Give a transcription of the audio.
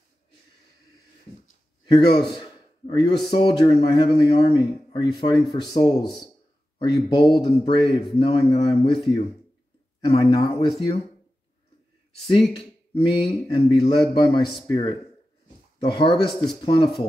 Here goes. Are you a soldier in my heavenly army? Are you fighting for souls? Are you bold and brave, knowing that I am with you? Am I not with you? Seek me and be led by my spirit. The harvest is plentiful.